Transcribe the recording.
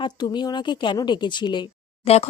আর তুমি ওনাকে কেন ডেকেছিলে? দেখো।